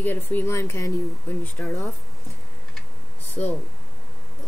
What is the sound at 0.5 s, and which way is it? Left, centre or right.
Speech, left.